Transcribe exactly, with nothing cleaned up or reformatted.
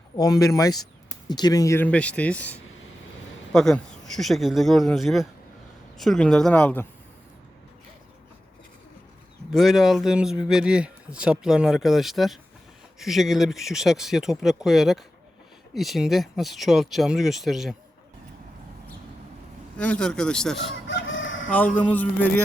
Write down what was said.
on bir Mayıs iki bin yirmi beşteyiz. Bakın şu şekilde gördüğünüz gibi sürgünlerden aldım. Böyle aldığımız biberiye saplarını arkadaşlar şu şekilde bir küçük saksıya toprak koyarak içinde nasıl çoğaltacağımızı göstereceğim. Evet arkadaşlar, aldığımız biberiye